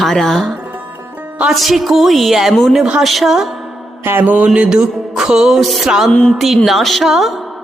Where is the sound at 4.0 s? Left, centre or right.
Right.